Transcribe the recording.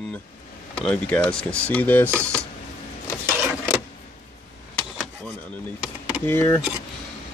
I don't know if you guys can see this. One underneath here.